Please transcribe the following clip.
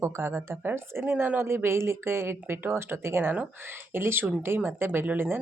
Cook ಆಗುತ್ತೆ friends. ಇಲ್ಲಿ ನಾನು ಅಲ್ಲಿ ಬೇಯಲಿಕ್ಕೆ ಇಟ್ಬಿಟ್ಟು ಅಷ್ಟೊತ್ತಿಗೆ ನಾನು ಇಲ್ಲಿ ಶುಂಠಿ ಮತ್ತು ಬೆಳ್ಳುಳ್ಳಿನ.